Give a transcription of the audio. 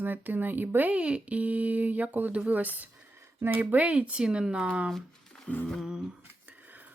Знайти на eBay. І я коли дивилась на eBay ціни на